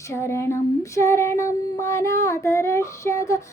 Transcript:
ശരണം ശരണം അനാഥരക്ഷക.